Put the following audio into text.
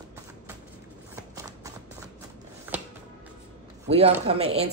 We are coming